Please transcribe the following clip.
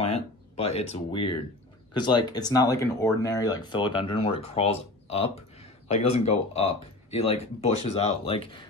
Plant, but it's weird because like it's not like an ordinary like philodendron where it crawls up. Like it doesn't go up, it like bushes out. Like